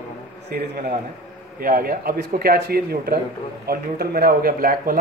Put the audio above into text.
Series में लगाना है। ये आ गया। अब इसको क्या चाहिए, न्यूट्रल, और न्यूट्रल मेरा हो गया ब्लैक वाला।